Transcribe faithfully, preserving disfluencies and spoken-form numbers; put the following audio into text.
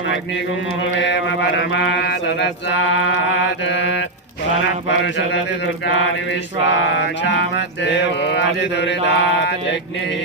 అగ్నిగుం హువేమ పరమా సదస్సాత్ పరపరుషదతి దుర్గాణి విశ్వాక్షామద్దేవో అతిదురితాద్యగ్నిః.